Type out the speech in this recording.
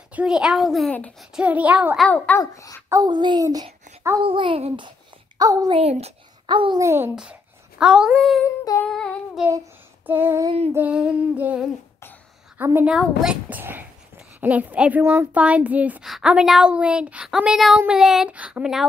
To the Owland, to the L, L, L, Owland, Owland, Owland, Owland, Owland, dun, dun, dun, dun, dun. I'm an owlet. And if everyone finds this, I'm an owlet, I'm an owlet, I'm an owlet.